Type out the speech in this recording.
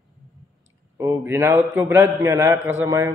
Ug hinaot ko, Brad, nga naa ka sa mayong.